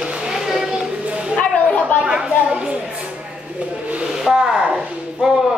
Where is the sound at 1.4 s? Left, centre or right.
Left.